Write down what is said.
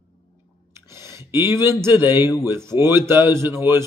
Even today, with 4,000 horsepower.